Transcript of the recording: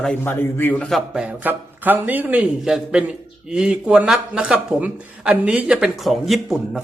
อะไรมารีวิวนะครับแปลครับ ครั้งนี้นี่จะเป็นอีกัวนัทนะครับผมอันนี้จะเป็นของญี่ปุ่นนะ